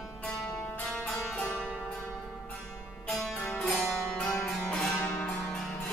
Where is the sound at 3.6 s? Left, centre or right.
Centre.